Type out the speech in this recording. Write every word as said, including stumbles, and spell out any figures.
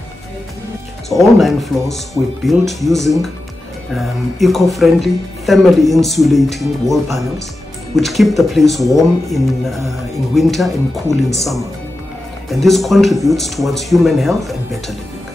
So all nine floors were built using um, eco-friendly, thermally insulating wall panels, which keep the place warm in, uh, in winter and cool in summer. And this contributes towards human health and better living.